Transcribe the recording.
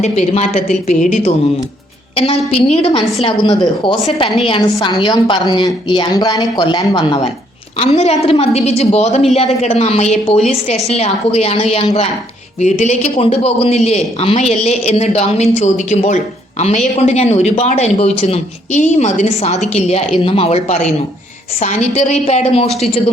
പെരുമാറ്റത്തിൽ പേടി തോന്നുന്നു. എന്നാൽ പിന്നീട് മനസ്സിലാകുന്നത് ഹോസെ തന്നെയാണ് സൺയോങ് പറഞ്ഞ് യങ്റാനെ കൊല്ലാൻ വന്നവൻ. അന്ന് രാത്രി മദ്യപിച്ച് ബോധമില്ലാതെ കിടന്ന അമ്മയെ പോലീസ് സ്റ്റേഷനിലാക്കുകയാണ് യങ്റാൻ. വീട്ടിലേക്ക് കൊണ്ടുപോകുന്നില്ലേ, അമ്മയല്ലേ എന്ന് ഡോങ്മിൻ ചോദിക്കുമ്പോൾ അമ്മയെ കൊണ്ട് ഞാൻ ഒരുപാട് അനുഭവിച്ചെന്നും ഇനിയും അതിന് സാധിക്കില്ല എന്നും അവൾ പറയുന്നു. Sanitary pad മോഷ്ടിച്ചതും.